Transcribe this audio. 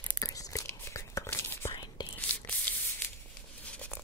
Crispy, crinkly binding.